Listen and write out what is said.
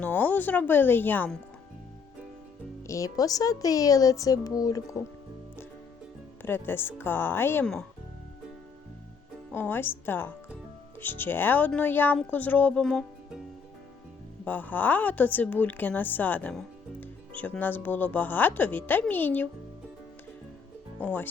Знову зробили ямку і посадили цибульку. Притискаємо. Ось так. Ще одну ямку зробимо. Багато цибульки насадимо, щоб в нас було багато вітамінів. Ось.